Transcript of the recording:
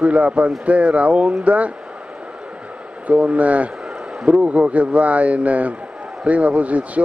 Qui la Pantera Honda con Bruco che va in prima posizione.